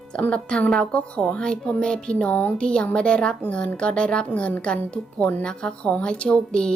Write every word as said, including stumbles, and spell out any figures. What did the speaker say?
สำหรับทางเราก็ขอให้พ่อแม่พี่น้องที่ยังไม่ได้รับเงินก็ได้รับเงินกันทุกคนนะคะ ขอให้โชคดี